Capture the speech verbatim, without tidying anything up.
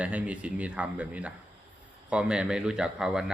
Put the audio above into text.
ให้มีศีลมีธรรมแบบนี้นะ พ่อแม่ไม่รู้จักภาวนา